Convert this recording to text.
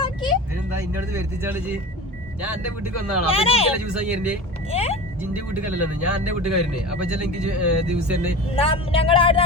എന്താ ഇന്നടുത്ത് വരുത്തിച്ചാണ് ജി? ഞാൻ എന്റെ വീട്ടിൽ വന്നാളാ. അപ്പൊ ജ്യൂസ് വാങ്ങിയേ. ജിന്റെ വീട്ടിലല്ലോ, ഞാൻ എന്റെ വീട്ടിൽ വരുന്നേ. അപ്പൊ ചെല്ല എനിക്ക് ജ്യൂസ് തന്നെ. ഞങ്ങൾ.